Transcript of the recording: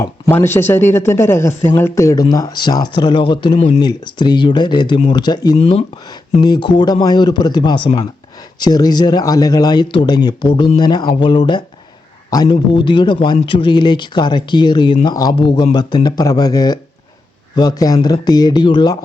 മനുഷ്യ ശരീരത്തിന്റെ രഹസ്യങ്ങൾ തേടുന്ന ശാസ്ത്രലോകത്തിനു മുന്നിൽ സ്ത്രീയുടെ രതിമൂർച്ച ഇന്നും നിഗൂഢമായ ഒരു പ്രതിഭാസമാണ്. ചെറിയ ചെറിയ അലകളായി തുടങ്ങി പൊടുന്നനെ അവളുടെ അനുഭൂതിയുടെ വൻചുഴിയിലേക്ക് കറക്കിയെറിയുന്ന ആ ഭൂകമ്പത്തിന്റെ പ്രഭവകേന്ദ്രം തേടിയുള്ള